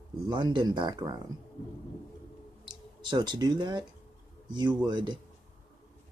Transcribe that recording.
London background. So to do that, you would